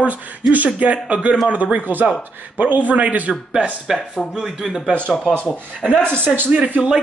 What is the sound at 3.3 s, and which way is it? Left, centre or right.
Speech, centre.